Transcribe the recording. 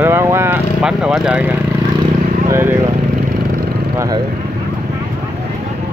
Nó bán quá bánh rồi quá trời kìa. Đây đi qua thử.